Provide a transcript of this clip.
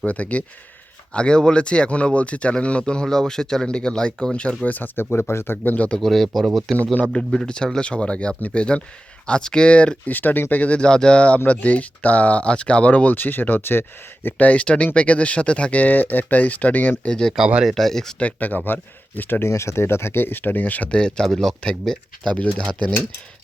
করে থাকি। আগেও বলেছি, এখনও বলছি, চ্যানেল নতুন হলে অবশ্যই চ্যানেলটিকে like, comment, share করে সাবস্ক্রাইব করে পাশে থাকবেন, যত করে পরবর্তী নতুন আপডেট ভিডিওটি ছাড়লে সবার আগে আপনি পেয়ে যান। আজকের স্টার্টিং প্যাকেজে যা যা আমরা দিই তা আজকে আবারও বলছি, সেটা হচ্ছে একটা স্টার্টিং প্যাকেজের সাথে থাকে একটা স্টার্টিংয়ের এই যে কাভার, এটা এক্সট্রা একটা কাভার স্টার্টিংয়ের সাথে এটা থাকে। স্টার্টিংয়ের সাথে চাবি লক থাকবে, চাবি যদি হাতে নেই।